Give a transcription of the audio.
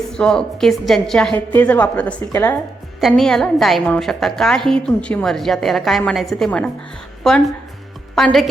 केस ज्यांचे आहेत ते जर वापरत असतील त्याला, त्यांनी याला डाय म्हणू शकता. काही तुमची मर्जी, आता याला काय म्हणायचं ते म्हणा, पण पांढरे.